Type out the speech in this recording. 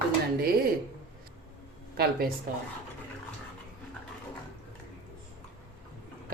ఉందండి, కలిపేసుకోవాలి.